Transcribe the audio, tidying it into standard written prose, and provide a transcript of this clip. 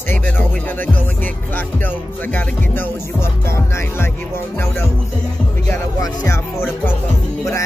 Even always gonna go and get clocked those. I gotta get those. You up all night like you won't know those. We gotta watch out for the popo. But I